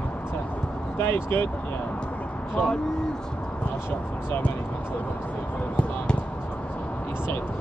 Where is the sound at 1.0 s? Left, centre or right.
Left.